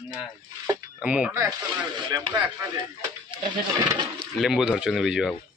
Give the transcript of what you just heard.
ମୁଁ ଲେମ୍ବୁ ଧରିଛନ୍ତି ବିଜୁ ବାବୁ।